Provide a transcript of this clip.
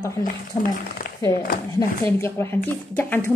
طبعا لاحظتهم هنا التلاميذ يقروا عندي كاع عندهم.